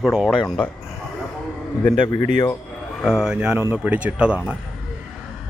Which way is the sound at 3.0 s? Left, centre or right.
Centre.